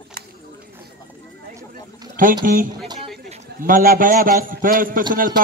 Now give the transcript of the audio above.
20. Malabayabas, first personal foul.